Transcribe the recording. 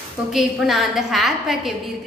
Okay, இப்போ நான் அந்த ஹேர் பேக் எப்படி இருக்கு.